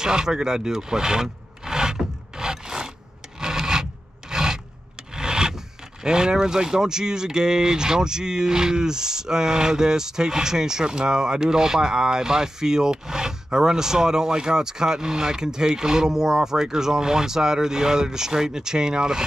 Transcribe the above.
So I figured I'd do a quick one. And everyone's like, don't you use a gauge? Don't you use this? Take the chain strip. No, I do it all by eye, by feel. I run the saw, I don't like how it's cutting. I can take a little more off rakers on one side or the other to straighten the chain out if